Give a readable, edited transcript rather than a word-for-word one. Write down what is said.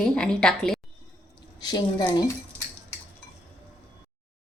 आणि टाकले शेंगदाणे.